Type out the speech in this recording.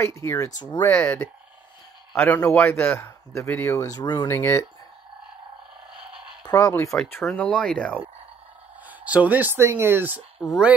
Here it's red. I don't know why the video is ruining it. Probably if I turn the light out. So this thing is red.